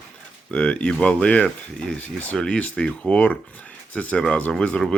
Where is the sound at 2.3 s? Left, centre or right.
Centre.